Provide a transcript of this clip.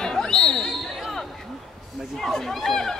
Megint 11.